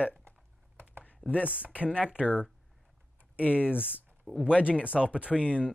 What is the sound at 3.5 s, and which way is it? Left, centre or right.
Speech, right.